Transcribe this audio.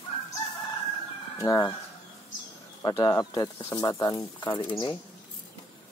Nah, pada update kesempatan kali ini.